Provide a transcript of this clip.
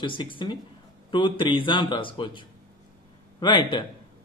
6ని 2 3 అని రాసుకోవచ్చు, రైట్.